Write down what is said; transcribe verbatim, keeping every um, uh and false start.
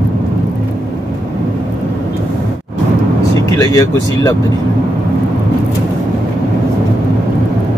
Sikit lagi aku silap tadi.